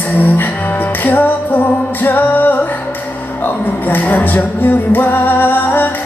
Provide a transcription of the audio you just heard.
느껴본 적 없는 강한 전율이 와.